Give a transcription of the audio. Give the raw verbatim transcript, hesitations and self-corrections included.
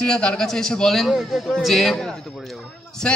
তার কাছে এসে বলেন যে স্যার।